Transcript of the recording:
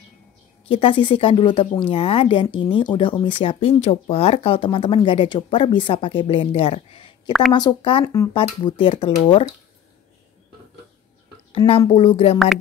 Kita sisihkan dulu tepungnya, dan ini udah Umi siapin chopper. Kalau teman-teman nggak ada chopper bisa pakai blender. Kita masukkan 4 butir telur, 60 gram.